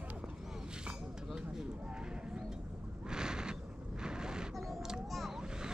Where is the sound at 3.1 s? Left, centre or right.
Centre.